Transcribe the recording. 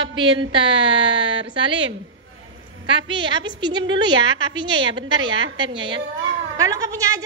Pinter. Salim. Kavi, habis pinjam dulu ya kavinya ya, bentar ya, temnya ya. Kalau nggak punya aja.